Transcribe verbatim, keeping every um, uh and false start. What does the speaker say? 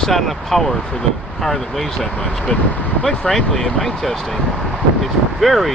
Not enough power for the car that weighs that much, but quite frankly, in my testing, it's very